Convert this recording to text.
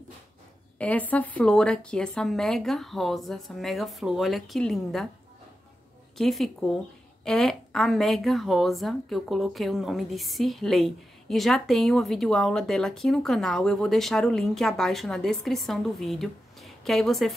Essa flor aqui, essa mega rosa, essa mega flor, olha que linda que ficou. É a mega rosa, que eu coloquei o nome de Cirlei. E já tenho a videoaula dela aqui no canal, eu vou deixar o link abaixo na descrição do vídeo, que aí você